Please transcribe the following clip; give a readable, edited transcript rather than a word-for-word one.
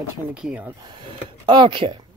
Turn the key on. Okay.